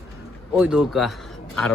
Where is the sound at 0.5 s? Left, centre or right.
Centre.